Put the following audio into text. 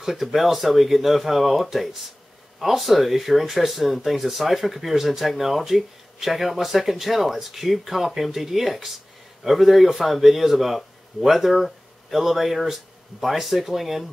Click the bell so we get notified of all updates. Also, if you're interested in things aside from computers and technology, check out my second channel. It's CubeCop MTDX. Over there you'll find videos about weather, elevators, bicycling, and